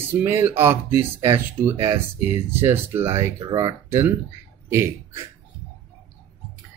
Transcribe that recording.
Smell of this H2S is just like rotten egg.